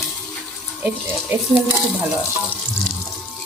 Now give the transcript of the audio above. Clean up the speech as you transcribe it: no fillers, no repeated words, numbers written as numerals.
এর স্মেলটা খুব ভালো আসে।